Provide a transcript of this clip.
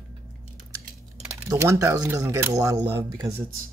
The 1000 doesn't get a lot of love because it's